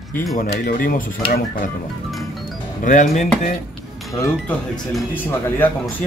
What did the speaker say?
Y bueno, ahí lo abrimos o cerramos para tomar. Realmente productos de excelentísima calidad como siempre.